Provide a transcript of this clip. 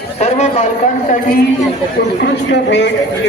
सर्व बालकांसाठी उत्कृष्ट भेट.